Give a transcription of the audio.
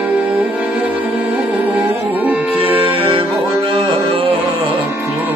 Ruke.